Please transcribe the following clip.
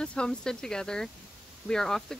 This homestead together. We are off the